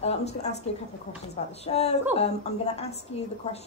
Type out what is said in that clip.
I'm just going to ask you a couple of questions about the show. Cool. I'm going to ask you the question.